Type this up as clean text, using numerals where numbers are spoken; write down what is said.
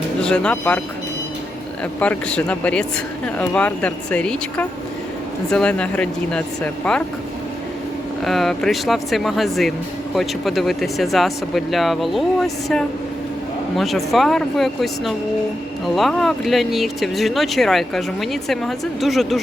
Жена парк. Парк Жена Борець. Вардар — це річка. Зелена градіна — це парк. Прийшла в цей магазин. Хочу подивитися засоби для волосся, може, фарбу якусь нову, лак для нігтів. Жіночий рай, кажу, мені цей магазин дуже-дуже.